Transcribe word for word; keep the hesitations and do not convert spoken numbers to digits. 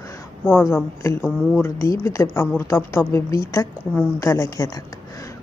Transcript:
معظم الأمور دي بتبقى مرتبطة ببيتك وممتلكاتك.